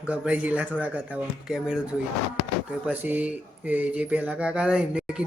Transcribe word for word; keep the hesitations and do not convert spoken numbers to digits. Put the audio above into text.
ગભરાઈ ગયેલા થોડાક હતા આમ કેમેરો જોઈ. તો પછી એ જે પહેલાં કાકા હતા એમને કીધું.